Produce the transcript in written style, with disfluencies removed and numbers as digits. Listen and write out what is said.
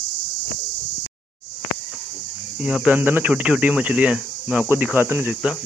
यहाँ पे अंदर ना छोटी छोटी मछलियाँ हैं, मैं आपको दिखा तो नहीं सकता।